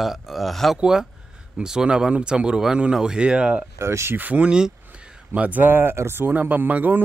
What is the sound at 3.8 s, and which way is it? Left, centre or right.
Speech, right.